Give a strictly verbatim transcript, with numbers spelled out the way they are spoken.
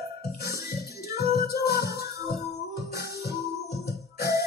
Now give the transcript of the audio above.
So you can do what you wanna do.